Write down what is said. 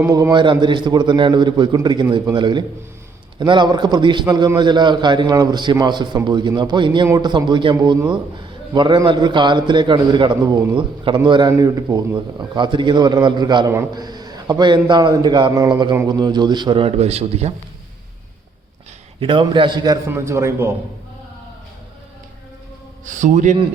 മുഖമായ ഒരു അന്തരീക്ഷത്തിൽ കൂടെ തന്നെയാണ് ഇവർ പോയിക്കൊണ്ടിരിക്കുന്നത് ഇപ്പോൾ നിലവിൽ. എന്നാൽ അവർക്ക് പ്രതീക്ഷ നൽകുന്ന ചില കാര്യങ്ങളാണ് വൃശ്ചിക മാസത്തിൽ സംഭവിക്കുന്നത്. അപ്പോൾ ഇനി അങ്ങോട്ട് സംഭവിക്കാൻ പോകുന്നത് വളരെ നല്ലൊരു കാലത്തിലേക്കാണ് ഇവർ കടന്നു പോകുന്നത്, കടന്നു വരാൻ വേണ്ടി പോകുന്നത്, കാത്തിരിക്കുന്നത് വളരെ നല്ലൊരു കാലമാണ്. അപ്പോൾ എന്താണ് അതിന്റെ കാരണങ്ങളെന്നൊക്കെ നമുക്കൊന്ന് ജ്യോതിഷപരമായിട്ട് പരിശോധിക്കാം. ഇടവം രാശിക്കാരെ സംബന്ധിച്ച് പറയുമ്പോൾ സൂര്യൻ